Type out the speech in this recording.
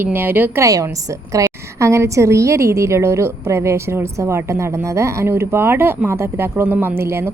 പിന്നെ ഒരു ക്രയോൺസ്. അങ്ങനെ ചെറിയ രീതിയിലുള്ള ഒരു പ്രവേശനോത്സവമായിട്ട് നടന്നത്. അതിന് ഒരുപാട് മാതാപിതാക്കളൊന്നും വന്നില്ലായിരുന്നു.